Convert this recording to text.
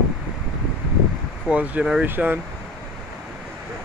Fourth generation.